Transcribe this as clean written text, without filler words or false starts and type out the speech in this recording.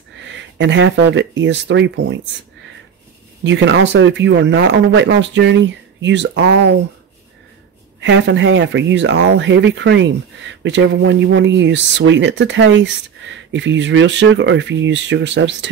and half of it is 3 points. You can also, if you are not on a weight loss journey, use all half and half, or use all heavy cream, whichever one you want to use. Sweeten it to taste. If you use real sugar or if you use sugar substitute.